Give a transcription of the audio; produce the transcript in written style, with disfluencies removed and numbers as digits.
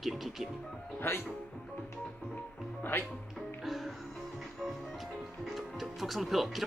Get it, get it, get it. Hey. Hey. Don't focus on the pillow. Get up.